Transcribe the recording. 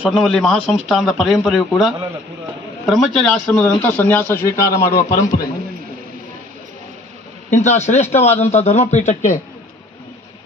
ಸ್ವರ್ಣವಲ್ಲಿ ಮಹಾಸಂಸ್ಥಾನದ ಪರಂಪರೆಯು ಕೂಡ ಬ್ರಹ್ಮಚರ್ಯ ಆಶ್ರಮದ ನಂತರ ಸನ್ಯಾಸ ಸ್ವೀಕಾರ ಮಾಡುವ ಪರಂಪರೆ. ಇಂತಹ ಶ್ರೇಷ್ಠವಾದಂಥ ಧರ್ಮಪೀಠಕ್ಕೆ.